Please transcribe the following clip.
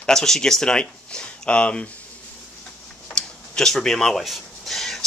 That's what she gets tonight, just for being my wife.